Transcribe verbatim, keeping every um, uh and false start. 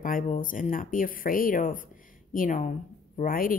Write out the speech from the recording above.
Bibles and not be afraid of, you know, writing.